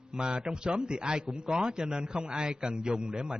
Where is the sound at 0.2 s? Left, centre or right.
Right.